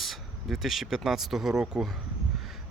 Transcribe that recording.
2015 року.